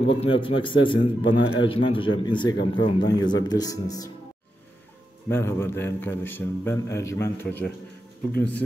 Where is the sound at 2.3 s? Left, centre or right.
Centre.